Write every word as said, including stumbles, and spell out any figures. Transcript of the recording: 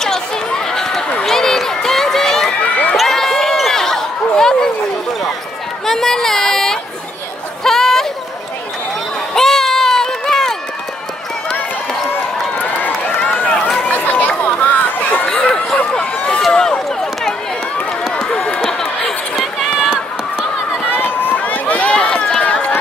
小心啊！你你你，加油加油！不要太急，慢慢来。他，哇，怎么办？给我哈。谢谢我有概念。